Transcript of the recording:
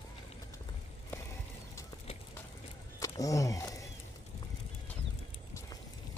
Oh.